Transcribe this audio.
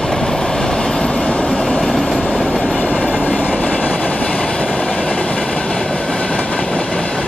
(no speech)